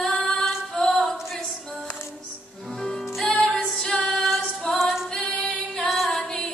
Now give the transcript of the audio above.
Not for Christmas. There is just one thing I need.